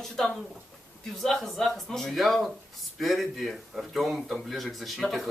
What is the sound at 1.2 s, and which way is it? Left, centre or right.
Speech, centre.